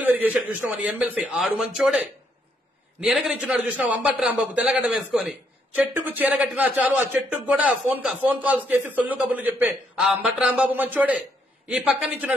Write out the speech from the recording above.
Delivery చేశాడు చూసినావు అని ఎమ్మెల్సీ, ఆడు మంచోడే. నీ వెనక నిచ్చున్నాడు చూసినావు అంబటి రాంబాబు తెల్లగడ్డ వేసుకొని, చెట్టుకు చీరగట్టినా చాలు ఆ చెట్టుకు కూడా ఫోన్ కాల్స్ చేసి సొల్లు కబుర్లు చెప్పే ఆ అంబటి రాంబాబు మంచోడే. ఈ పక్క నిచ్చున్నాడు.